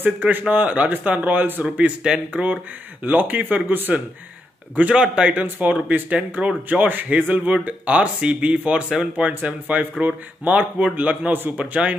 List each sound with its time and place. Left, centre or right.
0.0 s a man's voice: right
4.9 s speech: centre
5.3 s a man's voice: right
8.8 s speech: centre
9.3 s a man's voice: right